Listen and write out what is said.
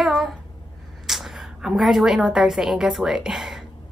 Now, I'm graduating on Thursday, and guess what?